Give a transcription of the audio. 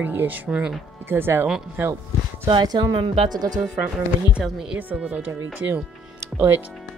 Dirty-ish room because that won't help. So I tell him I'm about to go to the front room, and he tells me it's a little dirty too, which